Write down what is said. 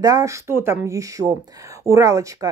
Да, что там еще? Уралочка.